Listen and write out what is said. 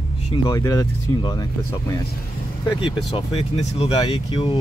Xingó, hidrelétrica Xingó, né? Que o pessoal conhece. Foi aqui, pessoal, foi aqui nesse lugar aí que o